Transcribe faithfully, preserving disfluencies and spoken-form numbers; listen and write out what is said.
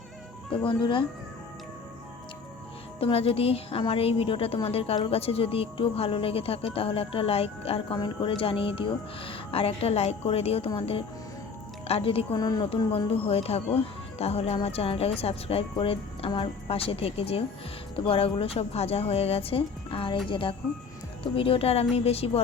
তো বন্ধুরা, তোমরা যদি আমার এই ভিডিওটা তোমাদের কারোর কাছে যদি একটু ভালো লেগে থাকে তাহলে একটা লাইক আর কমেন্ট করে জানিয়ে দিও, আর একটা লাইক করে দিও তোমাদের। আর যদি কোনো নতুন বন্ধু হয়ে থাকো তাহলে আমার চ্যানেলটাকে সাবস্ক্রাইব করে আমার পাশে থেকে যেও। তো বড়াগুলো সব ভাজা হয়ে গেছে। আর এই যে দেখো, তো ভিডিওটা আর আমি বেশি বড়।